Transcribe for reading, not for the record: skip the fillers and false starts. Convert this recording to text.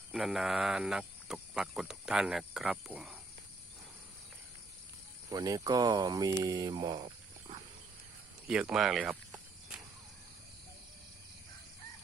นานานักตกปลากดทุกท่านนะครับผม วันนี้ก็มีหมอก เยอะมากเลยครับ